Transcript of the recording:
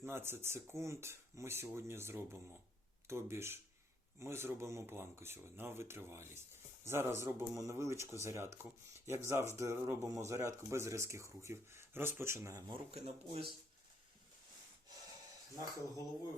15 секунд ми сьогодні зробимо. Тобі ж ми зробимо планку сьогодні на витривалість. Зараз зробимо невеличку зарядку. Як завжди, робимо зарядку без різких рухів. Розпочинаємо. Руки на пояс. Нахил головою.